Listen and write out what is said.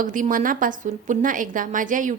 अगदी मनापासून पुन्हा एकदा माझ्या.